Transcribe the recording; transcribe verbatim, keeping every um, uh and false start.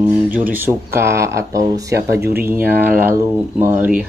Juri suka atau siapa jurinya, lalu melihat.